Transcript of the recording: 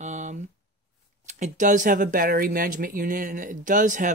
It does have a battery management unit, and it does have